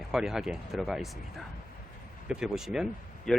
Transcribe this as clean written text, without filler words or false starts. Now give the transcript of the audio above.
화려하게 들어가 있습니다. 옆에 보시면.